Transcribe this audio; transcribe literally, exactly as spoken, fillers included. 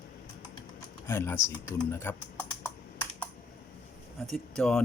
ให้ราศีตุลนะครับ อาทิตย์จร